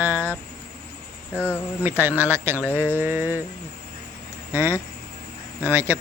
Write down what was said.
บ เออ มีตังค์น่ารักจังเลย ฮะ ทำไมชอบ